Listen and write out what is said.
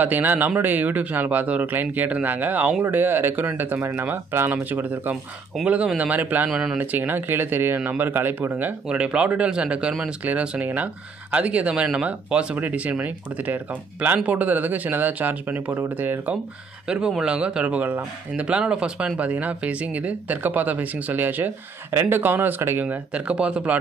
பார்த்தீங்கன்னா நம்மளுடைய YouTube channel பார்த்து ஒரு கிளைண்ட் கேட்டிருந்தாங்க. அவங்களுடைய ரெக்குவயர்மெண்ட் ஏற்ற மாதிரி நம்ம பிளான் அமைச்சு கொடுத்துருக்கோம். உங்களுக்கும் இந்த மாதிரி பிளான் வேணும்னு நினச்சிங்கன்னா கீழே தெரியிற நம்பருக்கு அழைப்பு விடுங்க. உங்களுடைய plot details and requirements கிளியராக சொன்னீங்கன்னா அதுக்கேற்ற மாதிரி நம்ம வாட்ஸ்அப்படி டிசைன் பண்ணி கொடுத்துட்டே இருக்கோம். பிளான் போட்டு தரதுக்கு சின்னதாக சார்ஜ் பண்ணி போட்டு கொடுத்துட்டே இருக்கோம். விருப்பம் உள்ளவங்க தொடர்பு கொள்ளலாம். இந்த பிளானோட ஃபஸ்ட் பாயிண்ட் பார்த்தீங்கன்னா ஃபேஸிங். இது தெற்க பார்த்த ஃபேஸிங் சொல்லியாச்சு. ரெண்டு கார்னர்ஸ் கிடைக்குங்க. தெற்க பார்த்த பிளாட்.